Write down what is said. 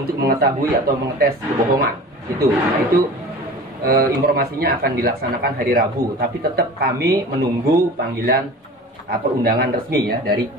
Untuk mengetahui atau mengetes kebohongan itu. Nah, itu informasinya akan dilaksanakan hari Rabu, tapi tetap kami menunggu panggilan atau undangan resmi ya dari.